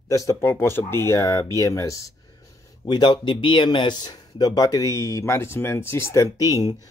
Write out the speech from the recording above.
That's the purpose of the BMS. Without the BMS, the battery management system thing,